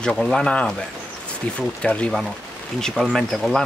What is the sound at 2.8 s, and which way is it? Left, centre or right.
Speech, centre.